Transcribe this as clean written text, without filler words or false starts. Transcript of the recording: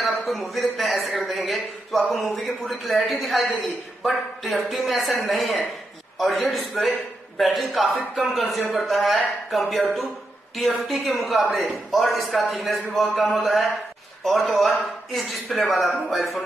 आप कोई मूवी देखते हैं ऐसे करके देखेंगे तो आपको मूवी की पूरी क्लैरिटी दिखाई देगी, बट TFT में ऐसा नहीं है। और ये डिस्प्ले बैटरी काफी कम कंज्यूम करता है compare to TFT के मुकाबले, और इसका थिकनेस भी बहुत कम होता है। और तो और इस डिस्प्ले वाला मोबाइल फोन।